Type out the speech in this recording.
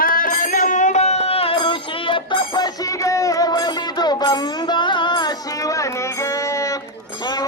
ಋಷಿಯ ತಪಸ್ಸಿಗೆ ಒಲಿದು ಬಂದ ಶಿವನಿಗೆ. ಶಿವ.